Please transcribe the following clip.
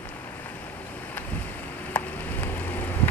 (no speech)